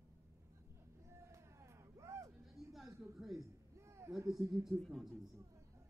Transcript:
Yeah! Woo! And then you guys go crazy. Like it's a U2 concert or something.